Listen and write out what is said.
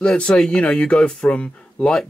Let's say, you know, you go from light